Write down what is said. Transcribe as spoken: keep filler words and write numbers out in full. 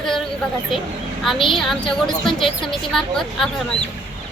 विभागाचे आम्ही आमच्या वडूज पंचायत समितीमार्फत आभार मानतो.